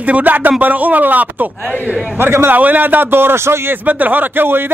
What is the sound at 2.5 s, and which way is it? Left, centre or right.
Speech, right.